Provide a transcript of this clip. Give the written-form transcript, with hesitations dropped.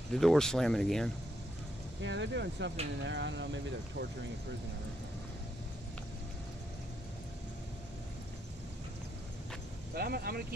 The door's slamming again. Yeah, they're doing something in there. I don't know. Maybe they're torturing a prisoner or something. But I'm gonna keep.